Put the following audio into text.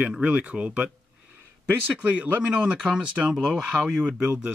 Again, really cool. But basically, let me know in the comments down below how you would build this.